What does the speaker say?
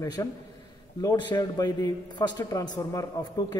Load shared by the first transformer of 2